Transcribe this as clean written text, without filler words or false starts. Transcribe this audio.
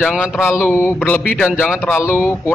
Jangan terlalu berlebih dan jangan terlalu kurang.